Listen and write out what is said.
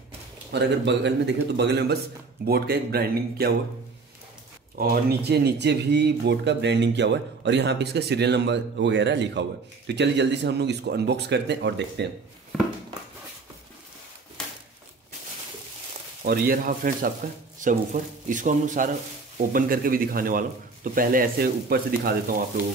और अगर बगल में देखें तो बगल में बस बोट का एक ब्रांडिंग किया हुआ है और नीचे भी बोट का ब्रांडिंग किया हुआ है और यहाँ पे इसका सीरियल नंबर वगैरह लिखा हुआ है। तो चलिए जल्दी से हम लोग इसको अनबॉक्स करते हैं और देखते हैं। और ये रहा फ्रेंड्स आपका सब वूफर। इसको हम लोग सारा ओपन करके भी दिखाने वाला हूँ, तो पहले ऐसे ऊपर से दिखा देता हूँ आप लोगों को।